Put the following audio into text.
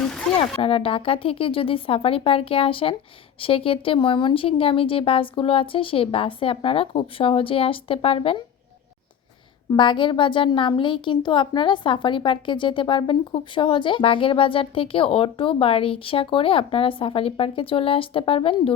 দিচ্ছি। আপনারা ঢাকা থেকে যদি সাফারি পার্কে আসেন, সেক্ষেত্রে ময়মনসিংহগামী যে বাসগুলো আছে সেই বাসে আপনারা খুব সহজেই আসতে পারবেন। বাঘের বাজার নামলেই কিন্তু আপনারা সাফারি পার্কে যেতে পারবেন খুব সহজে। বাঘের বাজার থেকে অটো বা রিক্সা করে আপনারা সাফারি পার্কে চলে আসতে পারবেন।